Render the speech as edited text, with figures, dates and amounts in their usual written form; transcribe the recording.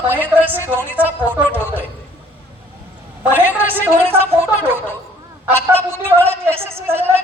महेंद्रसिंह धोनीचा फोटो ठेवतोय, महेंद्रसिंह धोनीचा फोटो ठेवतो. आता बुद्धिबळात यशस्वी झालेला.